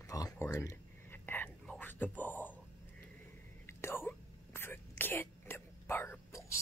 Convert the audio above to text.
Popcorn. And most of all, don't forget the purple.